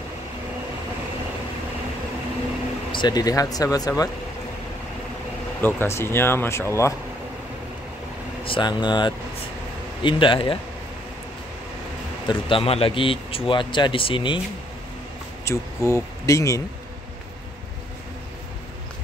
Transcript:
Bisa dilihat sahabat-sahabat, lokasinya Masya Allah sangat indah ya. Terutama lagi cuaca di sini cukup dingin.